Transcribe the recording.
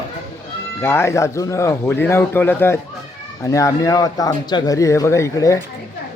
गाय अजून होली नाही उठवलं तर आणि आम्ही आहो आता आमच्या घरी. हे बघा इकडे.